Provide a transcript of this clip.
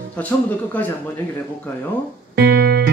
자, 처음부터 끝까지 한번 연결해 볼까요?